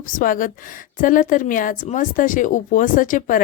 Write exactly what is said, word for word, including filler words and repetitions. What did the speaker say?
स्वागत. चला तर मी आज मस्त असे उपवासाचे पराठे.